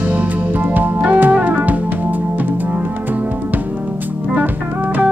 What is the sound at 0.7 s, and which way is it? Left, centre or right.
Organ, right.